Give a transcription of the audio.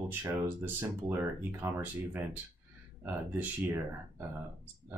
Chose the simpler e-commerce event this year.